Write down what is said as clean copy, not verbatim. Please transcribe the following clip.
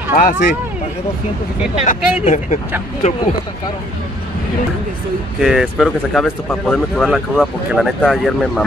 Ah, sí. Pagué 260. ¿Qué dice? Champú. Que espero que se acabe esto para poderme curar la cruda, porque la neta ayer me mamé.